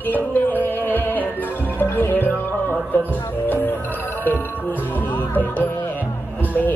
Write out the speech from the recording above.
จริงแน่ ให้รอจนแก่เป็นที่จะแย่ไม่